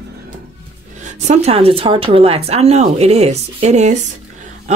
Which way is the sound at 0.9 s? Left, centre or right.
Right.